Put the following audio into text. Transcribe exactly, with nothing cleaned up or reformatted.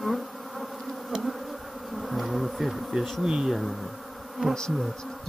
ما فيها فيها شوية يعني. سمعت.